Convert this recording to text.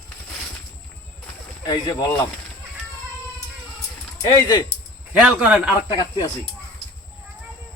এই যে বললাম, এই যে খেয়াল করেন আরেকটা কাটতে আছি।